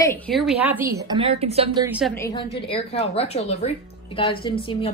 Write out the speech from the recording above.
Hey, here we have the American 737-800 AirCal Retro Livery. You guys didn't see me